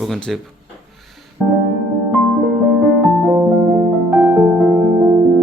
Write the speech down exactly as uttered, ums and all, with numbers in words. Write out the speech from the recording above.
కొంచెంసేపు.